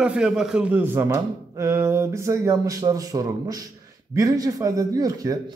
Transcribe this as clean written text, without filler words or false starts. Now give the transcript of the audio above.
Grafiğe bakıldığı zaman bize yanlışları sorulmuş. Birinci ifade diyor ki